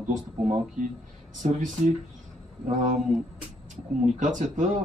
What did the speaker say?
Доста по-малки сервиси. Комуникацията.